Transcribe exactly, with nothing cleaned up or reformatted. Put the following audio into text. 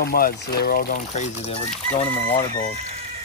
Mud, so they were all going crazy. They were going in the water bowl.